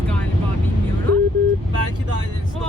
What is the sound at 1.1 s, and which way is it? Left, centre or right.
Vehicle, right.